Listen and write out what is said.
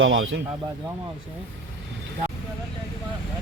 આવશે. આ બાંધવામાં આવશે.